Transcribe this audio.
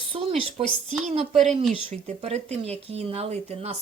Суміш постійно перемішуйте перед тим, як її налити на